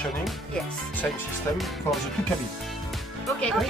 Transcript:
Yes. Same system for the two cabins. Okay.